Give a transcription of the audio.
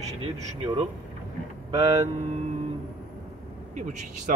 Diye düşünüyorum. Ben 1,5-2 saat.